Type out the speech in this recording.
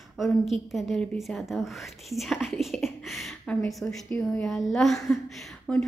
और उनकी कदर भी ज़्यादा होती जा रही है। और मैं सोचती हूँ या अल्लाह उन।